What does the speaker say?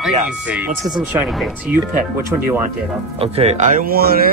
Yes. Let's get some shiny Fates. You pick. Which one do you want, Dado? Okay, I want